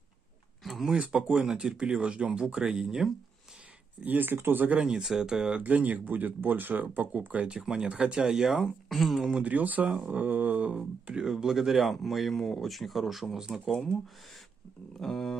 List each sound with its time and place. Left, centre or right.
0.7 s a sound: centre
0.9 s speech: right
4.0 s speech: right
4.6 s speech: centre
5.0 s speech: centre
5.6 s speech: right
7.6 s speech: centre
9.3 s speech: right
11.2 s speech: centre
13.7 s a sound: centre
15.0 s a sound: centre